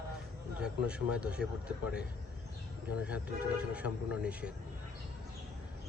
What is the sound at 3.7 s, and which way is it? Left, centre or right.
Speech, centre.